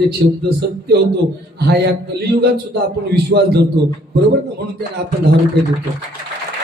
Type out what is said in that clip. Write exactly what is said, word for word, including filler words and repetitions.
एक शब्द सत्य होतो. हा या कलियुगात सुद्धा आपण विश्वास धरतो, बरोबर ना? म्हणून त्यांना आपण दहा रुपये देतो.